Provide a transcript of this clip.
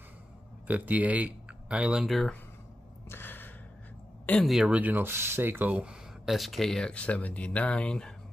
58 Islander, and the original Seiko SKX 79.